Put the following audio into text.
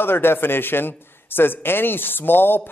Another definition says any small